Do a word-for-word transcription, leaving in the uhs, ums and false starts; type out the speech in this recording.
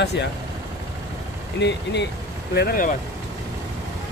Ya. Ini ini kelihatan nggak, Mas?